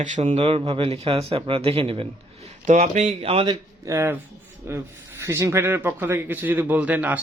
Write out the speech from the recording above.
সুন্দরভাবে লেখা আছে, আপনারা দেখে নেবেন। তো আপনি আমাদের ফিশিং ফাইটারের পক্ষ থেকে কিছু যদি বলতেন।